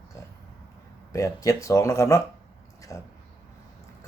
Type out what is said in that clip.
872 เนาะครับเนาะครับ